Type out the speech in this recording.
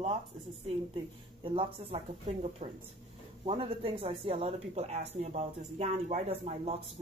Locks is the same thing. Your locks is like a fingerprint. One of the things I see a lot of people ask me about is, Yannie, why does my locks